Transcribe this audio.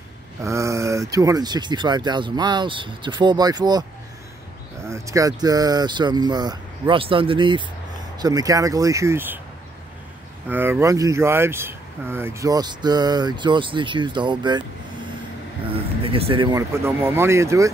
265,000 miles. It's a 4x4. It's got some rust underneath, some mechanical issues, runs and drives, exhaust issues, the whole bit. I guess they didn't want to put no more money into it.